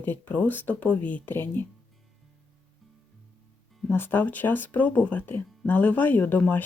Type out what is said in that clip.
Просто повітряні. Настав час пробувати. Наливаю домашній.